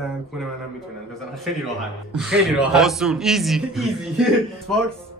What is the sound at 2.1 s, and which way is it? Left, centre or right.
A man's voice, centre.